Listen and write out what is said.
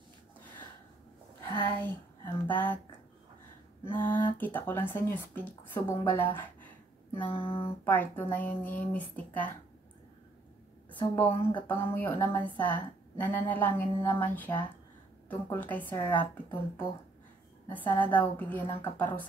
Hi, I'm back. Nakita ko lang sa newsfeed ko subong bala ng part 2 na yun ni Mystica. Subong, gapangamuyo naman sa, nananalangin na naman siya tungkol kay Sir Raffy Tulfo na sana daw bigyan ng kaparusahan.